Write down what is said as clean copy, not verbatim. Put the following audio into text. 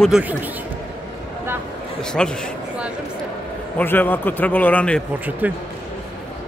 Budućnost. Da. Se slažeš? Slažem se. Možda je ovako trebalo ranije početi.